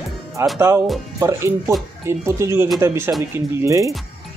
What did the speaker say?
Atau per input, inputnya juga kita bisa bikin delay.